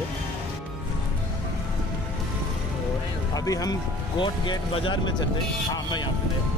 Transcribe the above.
और अभी हम कोट गेट बाज़ार में चल रहे हैं। हाँ मैं यहाँ पे।